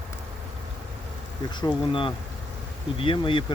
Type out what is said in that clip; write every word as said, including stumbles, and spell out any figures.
Якщо вона тут є, ми її.